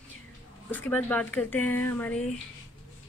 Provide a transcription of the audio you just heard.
उसके बाद बात करते हैं हमारे।